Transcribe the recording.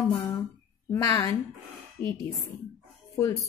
Man, etc. Full.